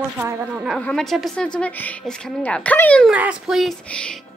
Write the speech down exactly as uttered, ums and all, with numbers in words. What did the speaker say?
Five, I don't know how much episodes of it is coming out. Coming in last place.